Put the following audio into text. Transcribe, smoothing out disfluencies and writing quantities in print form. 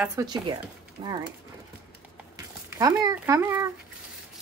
That's what you get. All right. Come here, come here.